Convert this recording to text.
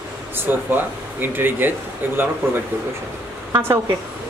Sofa, entry gate এগুলো আমরা provide করবো। আচ্ছা, ওকে।